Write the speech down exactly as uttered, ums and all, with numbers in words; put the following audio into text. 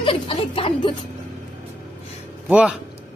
อะไรกัน บัว.